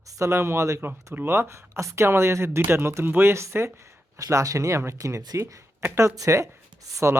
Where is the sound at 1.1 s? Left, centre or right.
Right.